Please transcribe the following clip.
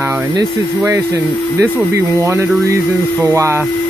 Now, in this situation, this will be one of the reasons for why